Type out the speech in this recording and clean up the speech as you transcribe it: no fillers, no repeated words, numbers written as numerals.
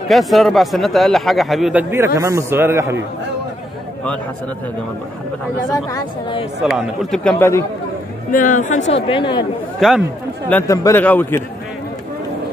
كسر 4 سنات أقل حاجة يا حبيبي، ده كبيرة كمان مش صغيرة دي يا حبيبي. آه الحسنات يا جماعة، الحلبات عامله إزاي؟ 10. الصلاة على النبي. قلت بكام بقى دي؟ ب 45,000. كم؟ لا انت مبالغ قوي كده.